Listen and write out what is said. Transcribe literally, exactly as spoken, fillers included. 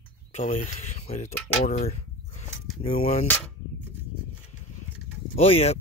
Probably might have to order a new one. Oh, yep.